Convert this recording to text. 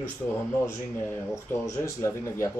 Στο Oz είναι 8 όζες, δηλαδή είναι